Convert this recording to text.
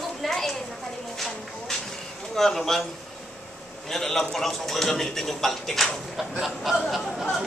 Na eh, nakalimutan ko. Oo nga naman. Ngayon alam ko lang kung gagamitin yung paltik ko.